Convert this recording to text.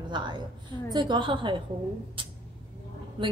晒嘅，即係嗰刻係好。令。